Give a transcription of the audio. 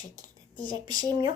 Şekilde diyecek bir şeyim yok.